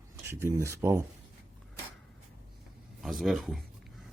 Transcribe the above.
Щоб він не спав. А зверху.